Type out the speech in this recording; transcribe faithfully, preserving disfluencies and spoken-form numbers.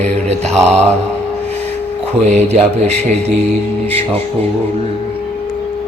ধার ক্ষয়ে যাবে সেদিন সকল।